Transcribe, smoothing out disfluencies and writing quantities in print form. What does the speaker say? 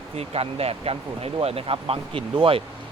ที่กันแดดกันฝุ่นให้ด้วยนะครับบังกลิ่นด้วย